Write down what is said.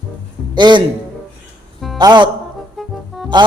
In. Out.